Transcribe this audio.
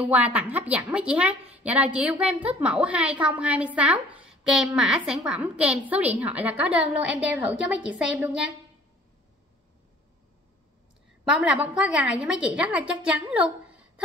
Quà tặng hấp dẫn mấy chị ha. Dạ rồi chị yêu của em thích mẫu 2026 kèm mã sản phẩm kèm số điện thoại là có đơn luôn, em đeo thử cho mấy chị xem luôn nha. Bông là bông khóa gài nha mấy chị, rất là chắc chắn luôn.